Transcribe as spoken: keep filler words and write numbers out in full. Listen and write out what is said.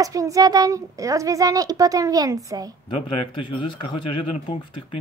Pięć zadań, odwiedzanie i potem więcej. Dobra, jak ktoś uzyska chociaż jeden punkt w tych pięciu.